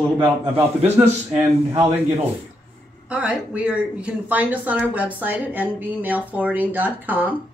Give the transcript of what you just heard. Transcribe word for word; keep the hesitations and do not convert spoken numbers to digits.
A little about, about the business and how they can get hold of you. All right, we are. You can find us on our website at N V mail forwarding dot com.